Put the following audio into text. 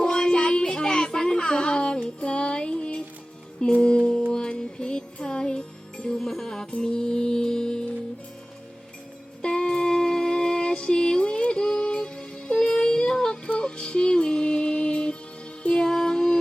หัวฉันมีแต่ปัญหา กว้างไกล มวลพิษภัยดูมากมี แต่ชีวิต ในโลกทุกชีวิต ยัง